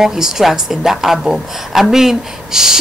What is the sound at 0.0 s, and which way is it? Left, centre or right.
A woman's voice, centre.